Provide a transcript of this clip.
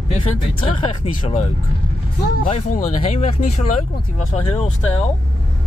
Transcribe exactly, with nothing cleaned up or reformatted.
Je vindt de terugweg niet zo leuk. Wij vonden de heenweg niet zo leuk, want die was wel heel steil.